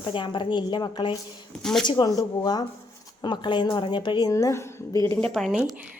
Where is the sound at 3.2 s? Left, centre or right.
Left.